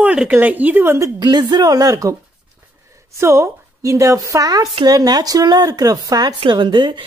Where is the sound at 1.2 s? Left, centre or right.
Right.